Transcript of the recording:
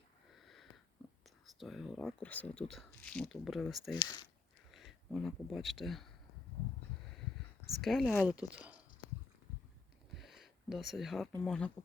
От, з того ракурсу тут от обривистий можна побачити скеля, але тут досить гарно можна.